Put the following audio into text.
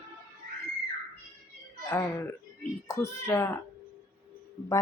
আর খুচরা।